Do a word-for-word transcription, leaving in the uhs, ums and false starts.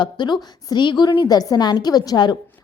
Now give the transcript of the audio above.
భక్తులు శ్రీగురుని దర్శనానికి వచ్చారు.